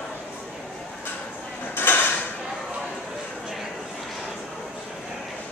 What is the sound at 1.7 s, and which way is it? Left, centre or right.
Drawer open or close, left.